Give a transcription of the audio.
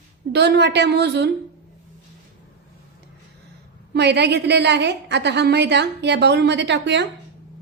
2 वाट्या मोजून मैदा घेतलेला आहे. आता हा मैदा या बाउलमध्ये टाकूया.